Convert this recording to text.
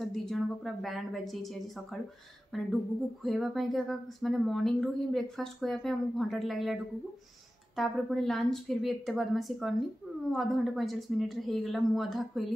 ଦୁଇ ଜଣଙ୍କ ପୁରା ବ୍ୟାଣ୍ଡ ବାଜିଯାଇଛି ଆଜି ସକାଳୁ। ମାନେ ଡୁଗୁକୁ ଖୁଆଇବା ପାଇଁକା, ମାନେ ମର୍ଣ୍ଣିଂରୁ ହିଁ ବ୍ରେକଫାଷ୍ଟ ଖୁଆଇବା ପାଇଁ ଆମକୁ ଘଣ୍ଟାଟେ ଲାଗିଲା ଡୁଗୁକୁ। ତାପରେ ପୁଣି ଲଞ୍ଚ, ଫିର୍ ବି ଏତେ ବଦମାସି କରିନି, ମୁଁ ଅଧଘଣ୍ଟେ 45 ମିନିଟ୍ରେ ହେଇଗଲା। ମୁଁ ଅଧା ଖୁଆଇଲି।